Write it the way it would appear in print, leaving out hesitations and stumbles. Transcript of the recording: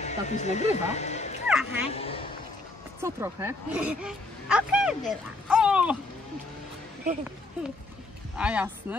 Tatuś nagrywa? Trochę. Co trochę? Okej była. O! A jasne.